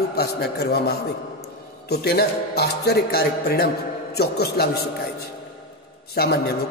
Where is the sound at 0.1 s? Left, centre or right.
Left.